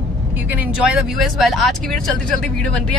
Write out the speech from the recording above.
You can enjoy the view as well. आज की video चलती चलती वीडियो बन रही है।